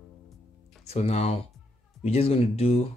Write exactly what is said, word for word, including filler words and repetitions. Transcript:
So now we're just going to do